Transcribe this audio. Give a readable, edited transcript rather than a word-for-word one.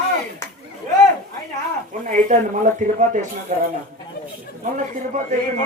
ఉన్న అయితే మళ్ళీ తిరుపతి వేసినాక రానా, మళ్ళీ తిరుపతి.